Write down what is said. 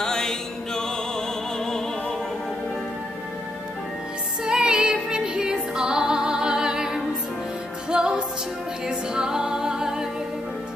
I know. Safe in his arms, close to his heart.